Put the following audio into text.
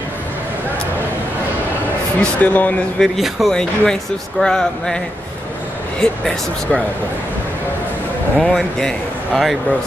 If you still on this video and you ain't subscribed, man, hit that subscribe button. On game. All right, bro.